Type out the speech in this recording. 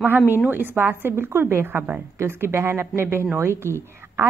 वहाँ मीनू इस बात से बिल्कुल बेखबर कि उसकी बहन अपने बहनोई की।